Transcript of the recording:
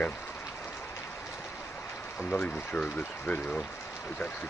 I'm not even sure this video is actually